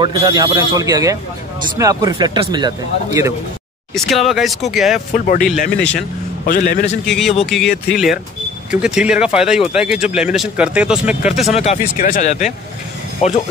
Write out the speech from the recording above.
के साथ यहाँ पर इंस्टॉल किया गया है, जिसमें आपको रिफ्लेक्टर्स मिल जाते हैं। ये देखो। इसके अलावा गाइस को क्या है full body lamination, और जो लेमिनेशन की गई है वो की गई है 3 लेयर, क्योंकि 3 लेयर का फ़ायदा ये होता है कि जब लेमिनेशन करते हैं तो उसमें करते समय काफ़ी स्क्रैच आ जाते हैं, और जो